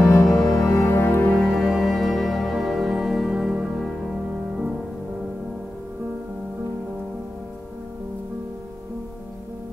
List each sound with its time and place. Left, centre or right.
0.0 s music: left
1.3 s music: centre